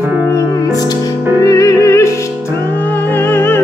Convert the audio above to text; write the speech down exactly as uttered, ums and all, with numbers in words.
Kunst. Ich